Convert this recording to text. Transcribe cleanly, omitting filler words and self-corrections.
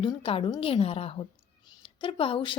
काढून घेणार आहोत. तर पाहू.